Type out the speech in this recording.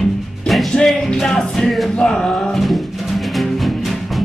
Pierwszej klasy wamp.